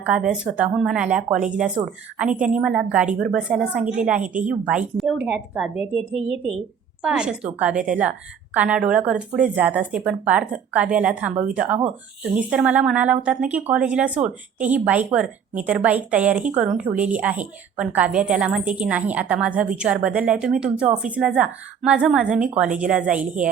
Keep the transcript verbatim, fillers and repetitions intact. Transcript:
काव्या स्वतःहून म्हणाल्या, कॉलेजला सोड आणि त्यांनी मला गाडीवर बसायला सांगितलेलं आहे, तेही बाईक. तेवढ्यात काव्या तेथे येते. खुश असतो. काव्या त्याला कानाडोळा करत पुढे जात असते, पण पार्थ काव्याला थांबवितो. अहो, तुम्हीच तर मला म्हणाला होतात ना की कॉलेजला सोड, तेही बाईकवर. मी तर बाईक तयारही करून ठेवलेली आहे. पण काव्या त्याला म्हणते की नाही, आता माझा विचार बदलला आहे, तुम्ही तुमचं ऑफिसला जा, माझं माझं मी कॉलेजला जाईल. हे.